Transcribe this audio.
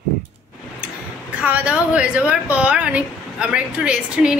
খাওয়া দাওয়া হয়ে যাওয়ার পর অনেক আমরা একটু রেস্ট নিয়ে।